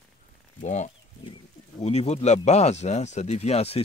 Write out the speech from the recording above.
Bon, au niveau de la base, hein, ça devient assez